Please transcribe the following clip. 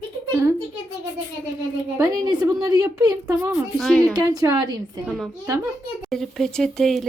Hı? Ben en iyisi bunları yapayım, tamam mı? Pişirirken çağırayım seni. Tamam. Tamam. Peçeteyle.